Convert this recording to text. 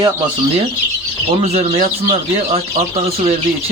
Yapmasın diye, onun üzerinde yatsınlar diye alttan ısı verdiği için.